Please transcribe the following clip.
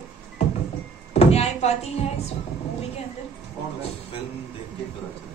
न्याय पाती है इस मूवी के अंदर? फिल्म देख के पता चलेगा।